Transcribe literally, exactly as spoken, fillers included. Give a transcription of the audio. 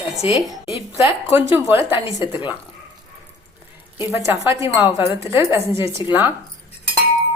இப்போ கொஞ்சம் போல் தண்ணி சேர்த்துக்கலாம். இப்போ சப்பாத்தி மாவு பதத்துக்கு பிசைஞ்சு வச்சுக்கலாம்.